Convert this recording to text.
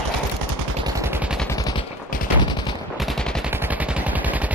(no speech)